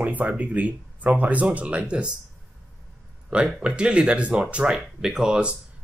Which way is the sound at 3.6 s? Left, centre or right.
Centre.